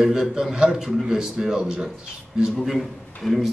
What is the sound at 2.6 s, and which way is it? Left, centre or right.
Speech, centre.